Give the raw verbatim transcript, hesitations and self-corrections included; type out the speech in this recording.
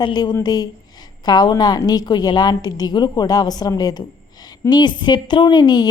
తల్లి ఉంది. కావున నీకు ఎలాంటి దిగులు కూడా అవసరం లేదు. నీ శత్రువుని నీ.